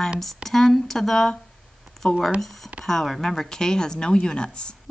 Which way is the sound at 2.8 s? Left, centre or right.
Centre.